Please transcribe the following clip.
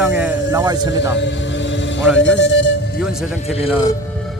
에 나와 있습니다. 오늘 윤세정TV는.